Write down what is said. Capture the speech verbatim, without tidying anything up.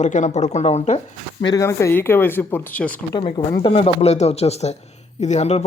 ఎవరికైనా పడకుండా ఉంటే మీరు కనుక ఈకేవైసీ పూర్తి చేసుకుంటే మీకు వెంటనే డబ్బులు అయితే వచ్చేస్తాయి. ఇది హండ్రెడ్.